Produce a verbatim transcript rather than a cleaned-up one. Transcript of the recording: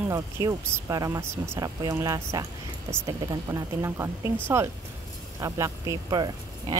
Knorr cubes para mas masarap po yung lasa. Tapos dagdagan po natin ng konting salt, saka black pepper. Yan.